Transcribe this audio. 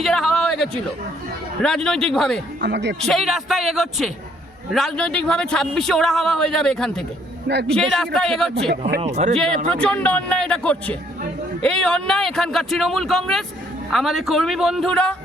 নিজেরা হাওয়া হয়ে গেছিল রাজনৈতিকভাবে, সেই রাস্তায় এগোচ্ছে। রাজনৈতিকভাবে 26-এ ওরা হাওয়া হয়ে যাবে এখান থেকে, সেই রাস্তায় এগোচ্ছে। যে প্রচন্ড অন্যায় এটা করছে, এই অন্যায় এখানকার তৃণমূল কংগ্রেস, আমাদের কর্মী বন্ধুরা।